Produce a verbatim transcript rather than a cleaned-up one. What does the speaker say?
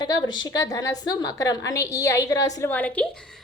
వృశ్చిక, ధనస్సు, మకరం అనే ఈ ఐదు రాశుల వాళ్ళకి.